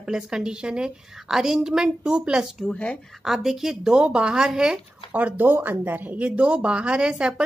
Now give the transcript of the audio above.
Sepals condition है। Arrangement 2+2 है। आप देखिए दो बाहर है और दो अंदर है। ये दो बाहर है सेपल।